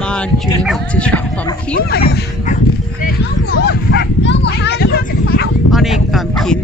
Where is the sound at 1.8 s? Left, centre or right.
Left.